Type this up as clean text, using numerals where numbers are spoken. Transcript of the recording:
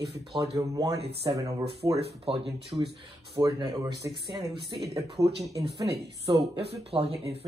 If we plug in 1, it's 7 over 4. If we plug in 2, it's 49 over 16. And we see it approaching infinity. So if we plug in infinity,